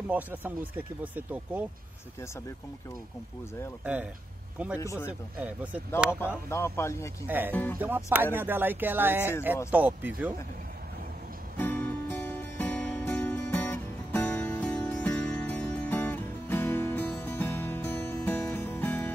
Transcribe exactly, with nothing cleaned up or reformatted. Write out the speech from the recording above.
Mostra essa música que você tocou. Você quer saber como que eu compus ela? É. Como é que você... Fechou, então. É, você toca... dá Uma, dá uma palhinha aqui então. É, dá uma palhinha dela aí que ela é, é top, viu?